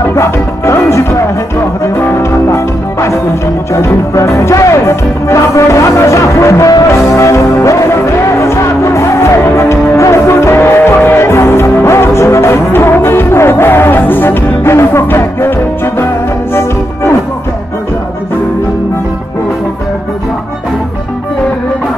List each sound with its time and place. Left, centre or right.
0.1 s music: left
2.5 s music: left